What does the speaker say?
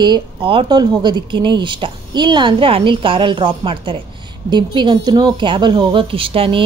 ಆಟೋಲಿ ಹೋಗೋದಕ್ಕೇ ಇಷ್ಟ, ಇಲ್ಲ ಅಂದರೆ ಅನಿಲ್ ಕಾರಲ್ಲಿ ಡ್ರಾಪ್ ಮಾಡ್ತಾರೆ. ಡಿಂಪಿಗಂತೂ ಕ್ಯಾಬಲ್ಲಿ ಹೋಗೋಕೆ ಇಷ್ಟನೇ.